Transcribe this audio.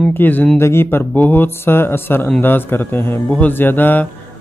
उनकी ज़िंदगी पर बहुत सा असर अंदाज़ करते हैं, बहुत ज़्यादा।